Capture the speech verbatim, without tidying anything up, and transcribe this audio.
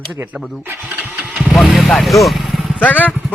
છે કે એટલે બધું કોમ્યો કાઢે. જો સાગર.